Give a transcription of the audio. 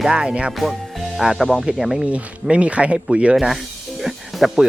ได้นะครับ พวก ตะบองเพชรเนี่ยไม่มีใครให้ปุ๋ยเยอะนะ แต่ปุ๋ย